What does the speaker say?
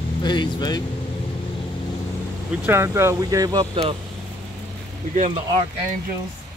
Peace, baby. We turned up, we gave up the, we gave them the Archangels.